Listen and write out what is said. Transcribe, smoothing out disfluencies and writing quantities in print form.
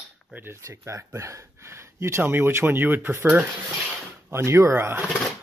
Ready to take back, but you tell me which one you would prefer on your